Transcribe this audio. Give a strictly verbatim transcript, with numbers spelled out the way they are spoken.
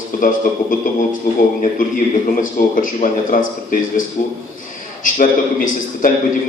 Господарства, побутового обслуговування, торгівлі, громадського харчування, транспорту і зв'язку. Четверта комісія з питань будівництва.